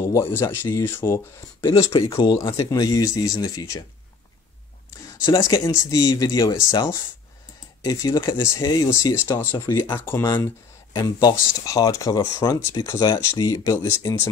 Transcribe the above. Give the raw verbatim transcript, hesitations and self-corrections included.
What it was actually used for, but it looks pretty cool, and I think I'm going to use these in the future. So let's get into the video itself. If you look at this here, you'll see it starts off with the Aquaman embossed hardcover front, because I actually built this into